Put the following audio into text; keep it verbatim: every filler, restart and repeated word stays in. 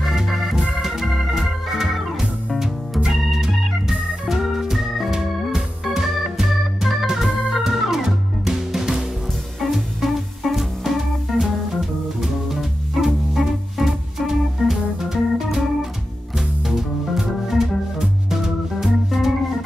(no speech)